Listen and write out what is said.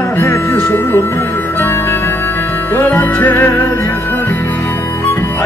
I had just a little money, but I tell you, honey, I